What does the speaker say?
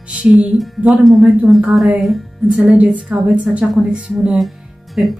Și doar în momentul în care înțelegeți că aveți acea conexiune pe